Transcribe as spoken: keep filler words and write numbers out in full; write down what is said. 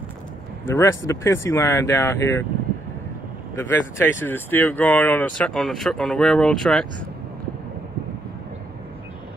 The rest of the Pennsy line down here, the vegetation is still growing on the on the on the railroad tracks.